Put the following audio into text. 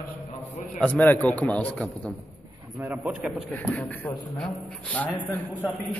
A zmeraj, koľko má Oska potom. Zmerám, počkaj, počkaj, ja to ešte meram. Na handstand push-upy.